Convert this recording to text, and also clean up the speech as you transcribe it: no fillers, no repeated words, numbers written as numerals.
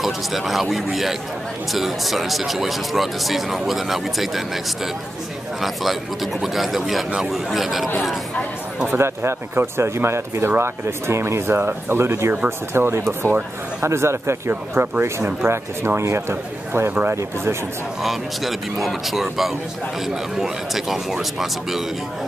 Coaching staff and how we react to certain situations throughout the season on whether or not we take that next step. And I feel like with the group of guys that we have now, we have that ability. Well, for that to happen, Coach says you might have to be the rock of this team, and he's alluded to your versatility before. How does that affect your preparation and practice, knowing you have to play a variety of positions? You just got to be more mature about and take on more responsibility.